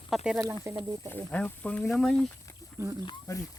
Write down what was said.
Patira lang sila dito eh. Ay, pang naman. Mm. Ari.